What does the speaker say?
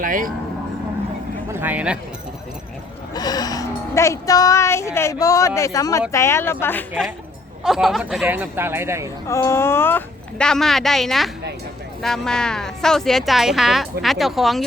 ไหล มันไห้นะ ได้จอยได้โบดได้สัมมาแจแล้วบ่ะ แกะพอมันแสดงน้ำตาไหลได้นะ โอ้ดราม่าได้นะ ได้ครับได้ ดราม่าเศร้าเสียใจหาเจ้าของ